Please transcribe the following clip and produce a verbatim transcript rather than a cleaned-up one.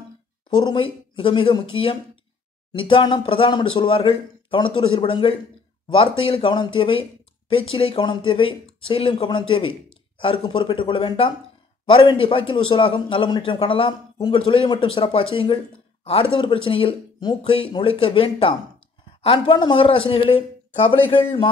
பொறுமை மிக மிக முக்கியம். நிதானம் பிரதானம் என்று சொல்வார்கள். கவனத்தோடு செயல்படுங்கள். வார்த்தையில் கவனம் தேவை, பேச்சிலே கவனம் தேவை, செயலிலும் கவனம் தேவை. யாருக்கும் பொறுப்பேற்றுக் கொள்ள வேண்டாம். வரவேண்டிய பாக்கில் வசூலாகும். நல்ல முன்னேற்றம் காணலாம். உங்கள் தொழிலை மட்டும் சிறப்பாக செய்யுங்கள். அடுத்தவர் பிரச்சனையில் மூக்கை நுழைக்க வேண்டாம். அன்பான மகர ராசினிகளே, கவலைகள்.